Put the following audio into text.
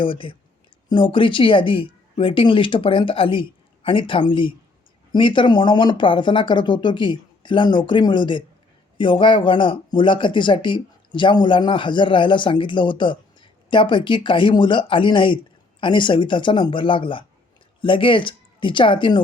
होते. नोकरीची यादी वेटिंग लिस्टपर्यंत आली आणि थांबली. मी तर मनोमन प्रार्थना करत होतो की तिला नोकरी मिळू देत. योगायोगानं मुलाखतीसाठी ज्या मुलांना हजर राहायला सांगितलं होतं त्यापैकी काही मुलं आली नाहीत आणि सविताचा नंबर लागला. लगेच तिच्या हाती.